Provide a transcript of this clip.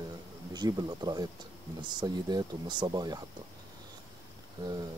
بيجيب الإطراءات من السيدات ومن الصبايا حتى.